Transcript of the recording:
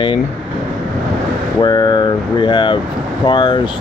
Where we have cars.